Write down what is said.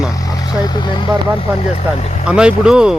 అప్సైట్ number 1 పనిచేస్తుంది. అన్న ఇప్పుడు.